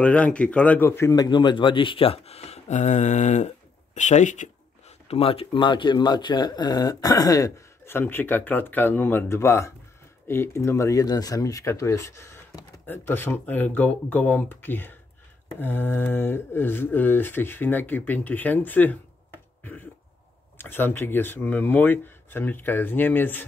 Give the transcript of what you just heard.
Koleżanki, kolegów, filmek numer 26. Tu macie samczyka, klatka numer 2 i numer 1 samiczka. Tu jest, to są gołąbki z tych świnek 5000. Samczyk jest mój, samiczka jest Niemiec.